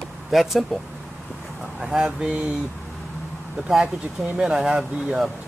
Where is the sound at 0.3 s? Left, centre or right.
Centre.